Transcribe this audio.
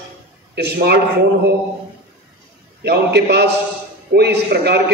Smartphone हो या उनके पास कोई इस प्रकार के।